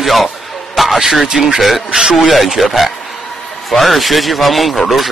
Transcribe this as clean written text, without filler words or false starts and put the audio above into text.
叫大师精神书院学派，凡是学区房门口都是。